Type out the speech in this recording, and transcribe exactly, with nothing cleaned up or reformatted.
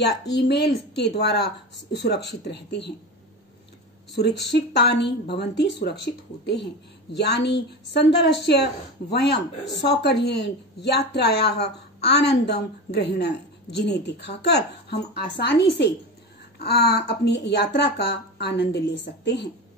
या ईमेल के द्वारा सुरक्षित रहते हैं। सुरक्षितानि भवन्ति, सुरक्षित होते हैं। यानी संदर्श्य वयं सौकर्येण यात्रायाः आनंदम गृह्ण, जिन्हें दिखाकर हम आसानी से आ, अपनी यात्रा का आनंद ले सकते हैं।